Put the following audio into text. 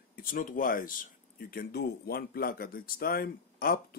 It's not wise. You can do one pluck at each time, up to